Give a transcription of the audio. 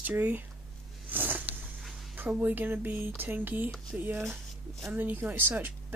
History. Probably gonna be Tenki, but yeah. And then you can like search.